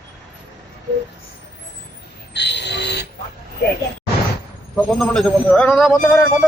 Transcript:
বন্ধ করে বন্ধ বন্ধ করেন, বন্ধ।